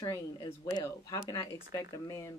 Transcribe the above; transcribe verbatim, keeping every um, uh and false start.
Train as well. How can I expect a man